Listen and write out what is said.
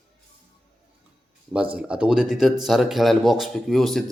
बस झालं. आता उद्या तिथं सारं खेळायला बॉक्स व्यवस्थित.